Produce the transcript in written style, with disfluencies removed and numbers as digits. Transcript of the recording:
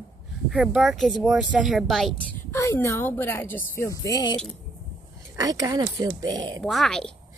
Her bark is worse than her bite. I know, but I just feel bad. I kind of feel bad. Why?